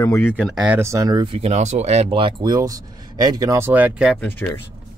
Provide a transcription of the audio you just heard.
Where you can add a sunroof. You can also add black wheels, and you can also add captain's chairs.